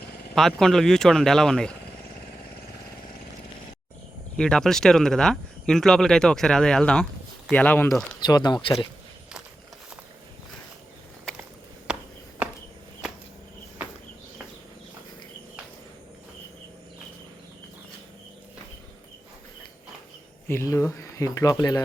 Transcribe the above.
పాపికొండల view చూడండి ఎలా ఉన్నాయి. ఈ డబుల్ స్టేర్ ఉంది కదా, ఇంటి లోపలికి అయితే ఒకసారి అదే వెళ్దాం, ఎలా ఉందో చూద్దాం ఒకసారి. ఇల్లు ఇంటి లోపల ఇలా.